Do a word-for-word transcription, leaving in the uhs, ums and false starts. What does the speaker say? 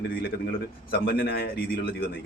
രീതിയിലൊക്കെ നിങ്ങളൊരു സമ്പന്നനായ രീതിയിലുള്ള ജീവിതം നയിക്കും.